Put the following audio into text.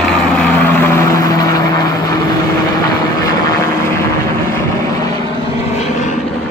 (no speech)